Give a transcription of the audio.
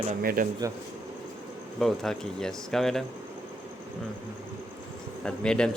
Madam જો બહુ થાકી ગયા છે કા મેડમ? આજ મેડમ.